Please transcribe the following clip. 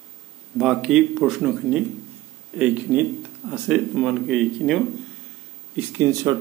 বাকী প্ৰশ্নখিনি এইখিনিত আছে, তোমালোকে এইখিনিও স্ক্ৰীনশ্বট।